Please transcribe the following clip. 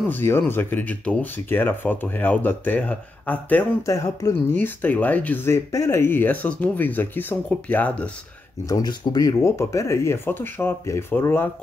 Anos e anos acreditou-se que era a foto real da Terra, até um terraplanista ir lá e dizer: peraí, essas nuvens aqui são copiadas. Então descobriram, opa, peraí, é Photoshop. Aí foram lá,